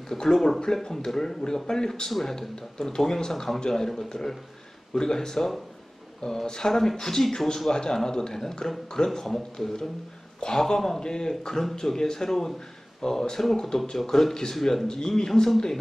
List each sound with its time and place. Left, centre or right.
0.1 s a man's voice: centre